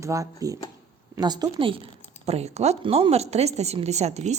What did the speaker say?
2π. Наступний приклад номер 378.